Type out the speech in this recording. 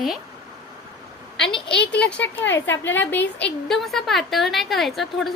आणि एक लक्षात ठेवायचं, आपल्याला बेस एकदम असा पातळ नाही करायचा, थोडं.